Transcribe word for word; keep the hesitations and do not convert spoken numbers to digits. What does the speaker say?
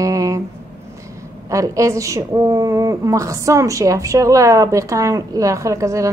על איזשהו מחסום שיאפשר לברכיים, לחלק הזה.